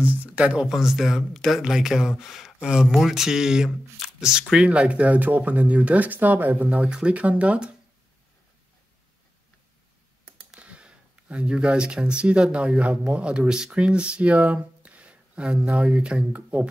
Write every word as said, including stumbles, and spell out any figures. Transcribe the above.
That opens the, that like a, a multi screen, like the, to open a new desktop. I will now click on that. And you guys can see that now you have more other screens here, and now you can open.